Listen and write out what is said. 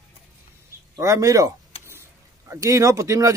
A ver, miro. Aquí, ¿no? Pues tiene una.